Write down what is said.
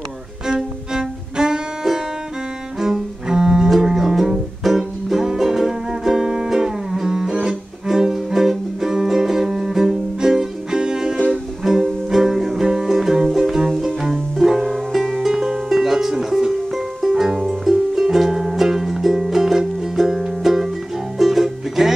There we go. There we go. That's enough of it. The